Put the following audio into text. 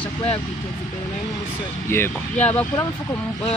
Kuba yakwiteza imbere nawe nk'umusore. Yabakura amaboko.